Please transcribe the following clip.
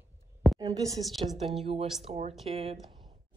And this is just the newest orchid.